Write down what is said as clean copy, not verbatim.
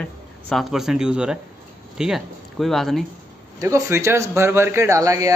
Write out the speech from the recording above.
7% use हो रहा है, ठीक है, कोई बात नहीं। देखो फीचर्स भर भर के डाला गया।